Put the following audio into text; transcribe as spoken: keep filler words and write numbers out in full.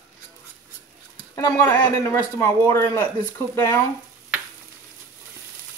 And I'm gonna add in the rest of my water and let this cook down.